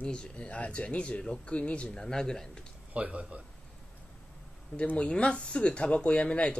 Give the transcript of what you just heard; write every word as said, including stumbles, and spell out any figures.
にじゅう、あ、違う、にじゅうろく、にじゅうななぐらいの時。はいはいはい。で、もう今すぐタバコやめないと。